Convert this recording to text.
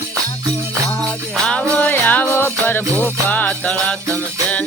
આવો આવો પ્રભુ પાતળા, તમસે.